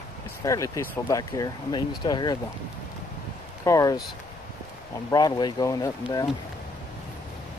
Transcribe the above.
It's fairly peaceful back here. I mean, you still hear the cars on Broadway going up and down.